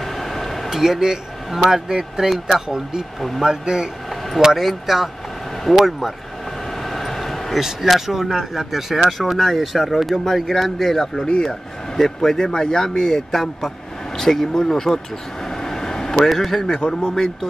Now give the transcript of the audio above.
Tiene más de 30 Home Depot, más de 40 Walmart. Es la tercera zona de desarrollo más grande de la Florida. Después de Miami y de Tampa, seguimos nosotros. Por eso es el mejor momento.